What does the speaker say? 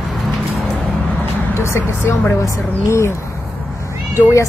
Yo sé que ese hombre va a ser mío. Yo voy a